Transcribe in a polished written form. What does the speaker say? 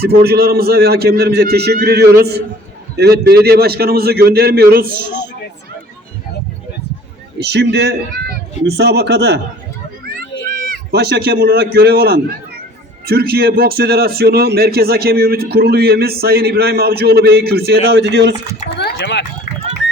Sporcularımıza ve hakemlerimize teşekkür ediyoruz. Evet, belediye başkanımızı göndermiyoruz. Şimdi müsabakada baş hakem olarak görev alan Türkiye Boks Federasyonu Merkez Hakem Kurulu üyemiz Sayın İbrahim Avcıoğlu Bey'i kürsüye davet ediyoruz. Cemal.